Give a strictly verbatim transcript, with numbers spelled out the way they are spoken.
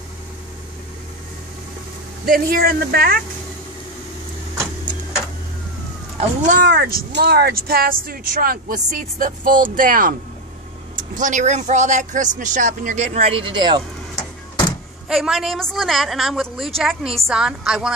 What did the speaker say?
Then here in the back, a large, large pass-through trunk with seats that fold down. Plenty of room for all that Christmas shopping you're getting ready to do. Hey, my name is Lynette, and I'm with Lujack Nissan. I want